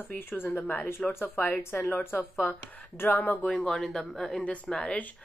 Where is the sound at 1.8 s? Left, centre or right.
Left.